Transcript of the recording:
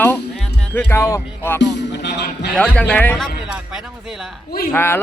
คือเก่าออก เดี๋ยวจังไหน หมอลำนี่ล่ะไปน้ำสิล่ะ ถ้า